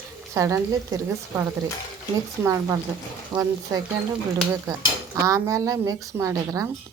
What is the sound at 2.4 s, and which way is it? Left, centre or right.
Dishes, centre.